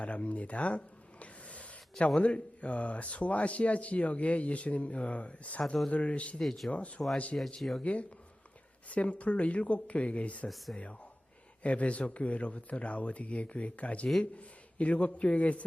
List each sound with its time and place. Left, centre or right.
0.0 s a sound: left
2.1 s speech: left
7.8 s speech: left
11.6 s speech: left